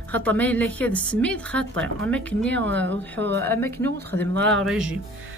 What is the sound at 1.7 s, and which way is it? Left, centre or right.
Speech, right.